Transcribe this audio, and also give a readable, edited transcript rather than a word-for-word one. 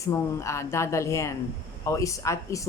Mismong dadalhin o at.